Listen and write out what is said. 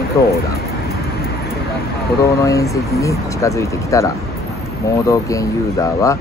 と横断。歩道の縁石に近づいてきたら、盲導犬ユーザーは。